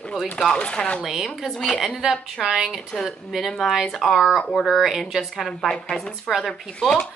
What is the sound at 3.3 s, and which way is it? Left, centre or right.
Speech, centre.